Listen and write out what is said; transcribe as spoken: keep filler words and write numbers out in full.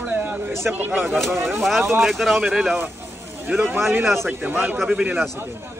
इससे पकड़ा करता हूँ माल तुम लेकर आओ मेरे अलावा। ये लोग माल नहीं ला सकते, माल कभी भी नहीं ला सकते।